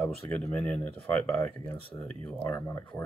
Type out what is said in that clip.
Establish the good dominion and to fight back against the evil Ahrimanic forces.